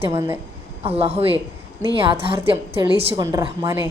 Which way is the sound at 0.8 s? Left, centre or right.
Right.